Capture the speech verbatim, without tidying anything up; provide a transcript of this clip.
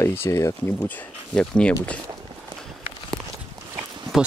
Як-нибудь, як-небудь.